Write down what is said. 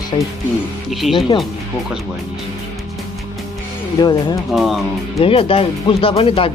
सही। एकछिन, देख्यौ? फोकस भयो नि। यो देख्यो? देख्यो, दाग बुझ्दा पनि दाग।